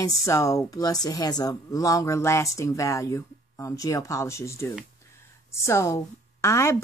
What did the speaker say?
And so, plus it has a longer lasting value, gel polishes do. So I